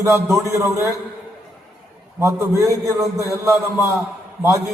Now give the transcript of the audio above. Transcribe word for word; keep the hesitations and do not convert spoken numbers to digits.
ಮಂಜುನಾಥ್ ದೋಣಿಯರವರೇ ಮತ್ತು ವೇದಿಕೆ ಇರುವಂತ ಎಲ್ಲ ನಮ್ಮ ಮಾಜಿ.